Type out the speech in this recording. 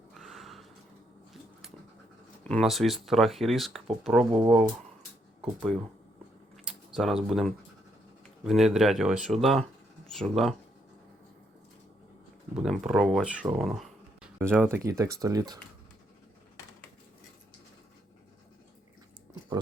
На свій страх і риск попробував, купив. Зараз будемо внедряти його сюди, сюди. Будемо пробувати, що воно. Взяв такий текстоліт.